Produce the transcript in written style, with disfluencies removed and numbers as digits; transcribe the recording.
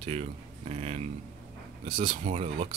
Too, and this is what it looks